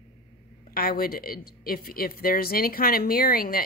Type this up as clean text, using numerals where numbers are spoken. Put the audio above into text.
I would, if there's any kind of mirroring that